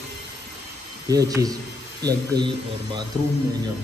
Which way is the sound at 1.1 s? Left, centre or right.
Centre.